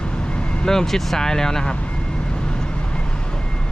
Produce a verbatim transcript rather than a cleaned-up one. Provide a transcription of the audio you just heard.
เริ่มชิดซ้ายแล้วนะครับ